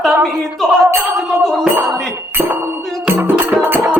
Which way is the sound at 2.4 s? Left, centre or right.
Right.